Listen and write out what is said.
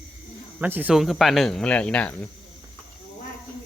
มันสิสูงคือป้าหนึ่งมันแล้วอีน่ะ ว่ากิน